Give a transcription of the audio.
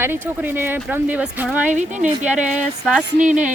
મારી છોકરીને પ્રમ દિવસ ભણવા આવી હતી ને ત્યારે શ્વાસની ને.